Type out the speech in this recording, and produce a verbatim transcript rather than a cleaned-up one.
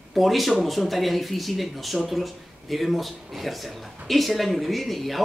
Por eso, como son tareas difíciles, nosotros debemos ejercerlas. Es el año que viene y ahora.